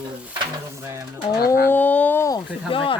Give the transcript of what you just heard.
ในโรงแรมแล้ว โอ้ สุดยอด